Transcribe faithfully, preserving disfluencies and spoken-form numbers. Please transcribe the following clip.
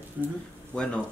Bueno.